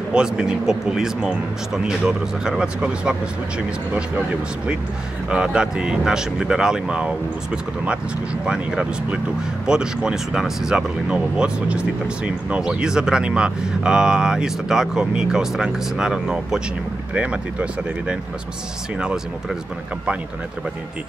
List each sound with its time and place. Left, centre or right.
0.1 s speech: centre
5.3 s speech: centre
8.5 s speech: centre
17.1 s speech: centre